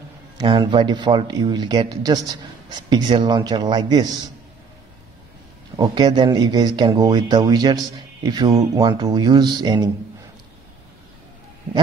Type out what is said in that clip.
And by default you will get just Pixel Launcher like this. Okay, then you guys can go with the widgets if you want to use any.